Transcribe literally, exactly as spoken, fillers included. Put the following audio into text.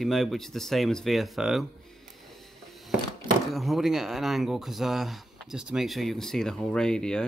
Mode, which is the same as V F O. I'm holding it at an angle because uh, just to make sure you can see the whole radio.